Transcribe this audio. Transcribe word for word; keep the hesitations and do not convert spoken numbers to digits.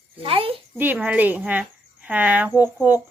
ใช่ ดีมฮะเลขฮะห้าหกหก.